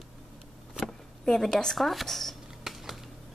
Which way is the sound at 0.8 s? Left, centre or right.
Centre.